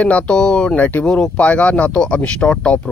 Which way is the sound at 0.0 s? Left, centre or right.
Centre.